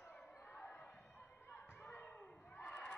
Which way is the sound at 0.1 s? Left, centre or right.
Left.